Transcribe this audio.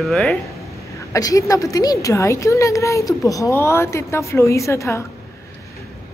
अच्छा, इतना पता नहीं ड्राई क्यों लग रहा है, तो बहुत इतना फ्लोई सा था।